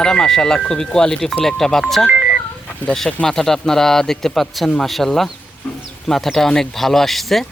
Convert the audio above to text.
মাশাআল্লাহ খুবই কোয়ালিটিফুল একটা বাচ্চা। দর্শক মাথাটা আপনারা দেখতে পাচ্ছেন, মাশাআল্লাহ মাথাটা অনেক ভালো আসছে।